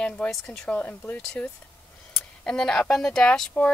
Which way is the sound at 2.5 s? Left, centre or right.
Centre.